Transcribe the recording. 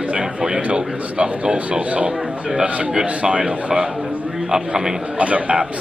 Thing for Intel stuff also, so that's a good sign of upcoming other apps.